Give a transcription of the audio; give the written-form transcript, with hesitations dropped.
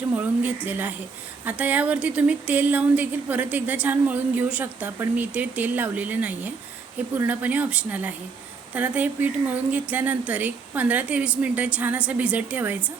मळून घेतलेलं आहे. आता यावरती तुम्ही तेल लावून देखील परत एकदा छान मळून घेऊ शकता, पण मी इथे तेल लावलेलं नाही आहे, हे पूर्णपणे ऑप्शनल आहे. तर आता हे पीठ मळून घेतल्यानंतर एक 15 ते 20 मिनटं छान असं भिजत ठेवायचं.